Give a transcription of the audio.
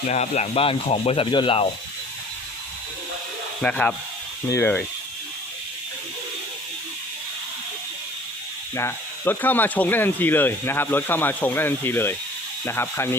นะครับ หลังบ้านของบริษัทรถยนต์เรา นะครับ นี่เลย นะฮะรถเข้ามาชงได้ทันทีเลยนะครับรถเข้ามาชงได้ทันทีเลยนะครับคันนี้